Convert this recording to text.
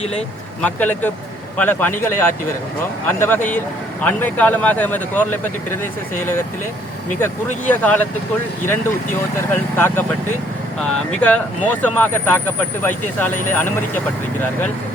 மக்களுக்கு பல பணிகளை ஆற்றி வருகின்றோம். அந்த வகையில் அண்மை காலமாக எமது கோரளைப்பற்று பிரதேச செயலகத்திலே மிக குறுகிய காலத்துக்குள் 2 உத்தியோகத்தர்கள் தாக்கப்பட்டு மிக மோசமாக தாக்கப்பட்டு வைத்தியசாலையிலே அனுமதிக்கப்பட்டிருக்கிறார்கள்.